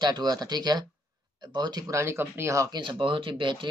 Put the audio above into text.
Start हुआ था, ठीक है। बहुत ही पुरानी कंपनी है हॉकिंस, बहुत ही बेहतरीन।